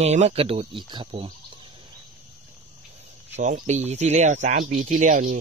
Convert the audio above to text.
ไงมากระโดดอีกครับผม 2 ปีที่แล้ว 3 ปีที่แล้วนี่